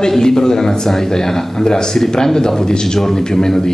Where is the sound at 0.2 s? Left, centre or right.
Centre.